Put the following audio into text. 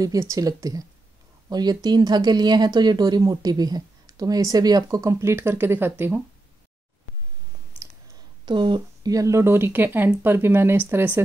भी अच्छी लगती है। और ये 3 धागे लिए हैं तो ये डोरी मोटी भी है। तो मैं इसे भी आपको कंप्लीट करके दिखाती हूँ। तो येलो डोरी के एंड पर भी मैंने इस तरह से।